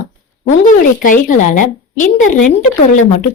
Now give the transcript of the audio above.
உங்களுடைய கைகளால இந்த ரெண்டு பொருளை மட்டும்.